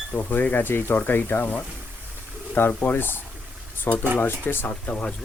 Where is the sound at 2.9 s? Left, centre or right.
Left.